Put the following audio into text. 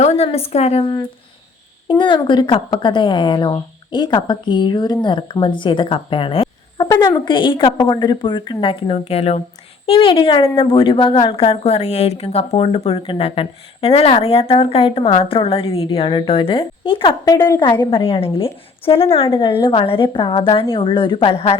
Hello നമസ്കാരം. ഇന്ന് നമുക്കൊരു കപ്പക്കഥയായാലോ? ഈ കപ്പ കീഴൂരിൽ നിന്ന് ഇറക്കുമതി ചെയ്ത കപ്പയാണ്. അപ്പം നമുക്ക് ഈ കപ്പ കൊണ്ടൊരു പുഴുക്കുണ്ടാക്കി നോക്കിയാലോ? ഈ വീഡിയോ കാണുന്ന ഭൂരിഭാഗം ആൾക്കാർക്കും അറിയായിരിക്കും കപ്പ കൊണ്ട് പുഴുക്കുണ്ടാക്കാൻ. എന്നാൽ അറിയാത്തവർക്കായിട്ട് മാത്രമുള്ള ഒരു വീഡിയോ ആണ് കേട്ടോ ഇത്. ഈ കപ്പയുടെ ഒരു കാര്യം പറയുകയാണെങ്കിൽ ചില നാടുകളിൽ വളരെ പ്രാധാന്യമുള്ള ഒരു പലഹാരം.